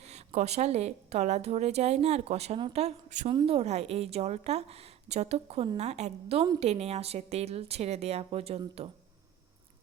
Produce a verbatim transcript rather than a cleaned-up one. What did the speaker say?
কষালে তলা ধরে যায় না আর কষানোটা সুন্দর হয়। এই জলটা যতক্ষণ না একদম টেনে আসে তেল ছেড়ে দেওয়া পর্যন্ত।